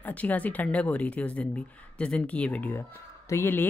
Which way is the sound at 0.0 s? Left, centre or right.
Left.